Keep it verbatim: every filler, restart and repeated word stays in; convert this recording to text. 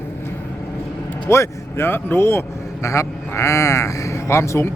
โอ้ยเดี๋ยวดูนะครับอ่า ความสูง